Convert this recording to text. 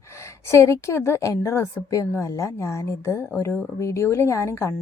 ശരിക്കും ഇത് എന്റെ റെസിപ്പിയൊന്നുമല്ല, ഞാനിത് ഒരു വീഡിയോയിൽ ഞാനും.